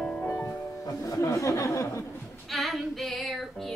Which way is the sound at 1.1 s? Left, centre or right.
Left.